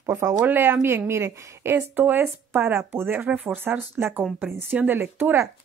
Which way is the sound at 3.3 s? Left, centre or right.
Centre.